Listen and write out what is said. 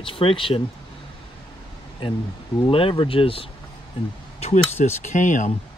Friction and leverages and twists this cam.